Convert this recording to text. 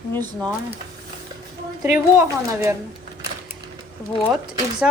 Не знаю. Тревога, наверное. Вот. И взяла.